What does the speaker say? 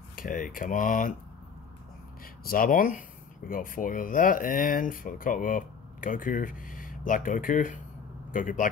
Okay, come on. Zarbon. We got four of that, and for the cop, well, Goku, Black Goku, Goku Black.